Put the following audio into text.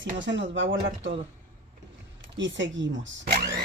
Si no se nos va a volar todo. Y seguimos.